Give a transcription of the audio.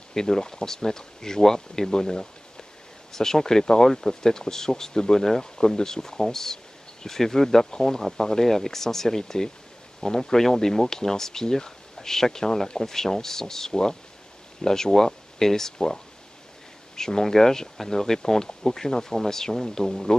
et de leur transmettre joie et bonheur. Sachant que les paroles peuvent être source de bonheur comme de souffrance, je fais vœu d'apprendre à parler avec sincérité, en employant des mots qui inspirent à chacun la confiance en soi, la joie et l'espoir. Je m'engage à ne répandre aucune information dont